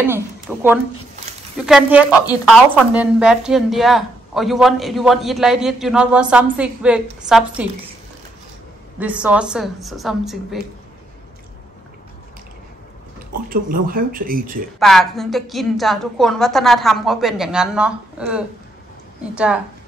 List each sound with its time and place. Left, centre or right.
0.0 s a woman's voice: centre
9.0 s a woman's voice: centre
13.5 s speech: right
14.8 s a woman's voice: centre